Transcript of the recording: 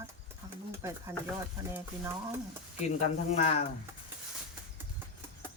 ผักบุ้ง 8,000 ยอดพ่อแม่พี่น้อง กินกันทั้งนา